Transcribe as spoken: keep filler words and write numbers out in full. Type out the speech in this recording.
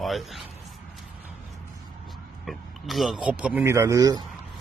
อย เครื่องครบครับไม่มีรอยรื้อ